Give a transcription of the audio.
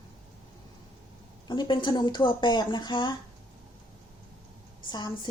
อันนี้เป็นขนมถั่วแปบนะคะ สาม